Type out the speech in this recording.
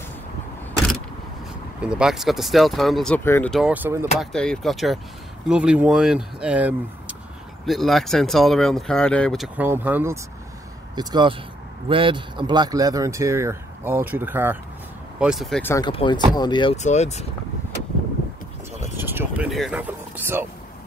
In the back, it's got the stealth handles up here in the door. So in the back there, you've got your lovely wine little accents all around the car there with your chrome handles. It's got red and black leather interior all through the car. Isofix anchor points on the outsides. So let's just jump in here and have a look. So